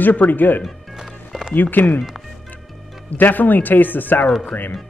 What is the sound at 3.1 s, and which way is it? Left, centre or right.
Speech, left.